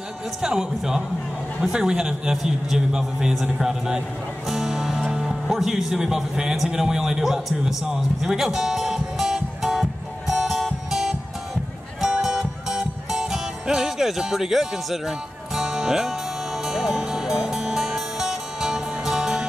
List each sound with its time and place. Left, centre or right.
0.4 s a man's voice: centre
4.5 s music: centre